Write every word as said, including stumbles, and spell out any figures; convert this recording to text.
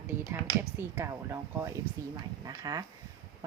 ดีทั้ง เอฟ ซี เก่าแล้วก็ เอฟ ซี ใหม่นะคะ